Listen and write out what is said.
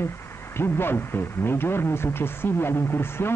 Più volte nei giorni successivi all'incursione.